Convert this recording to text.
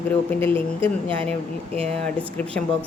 ഗ്രൂപ്പിന്റെ ലിങ്ക് ഞാൻ ഡിസ്ക്രിപ്ഷൻ ബോക്സിൽ.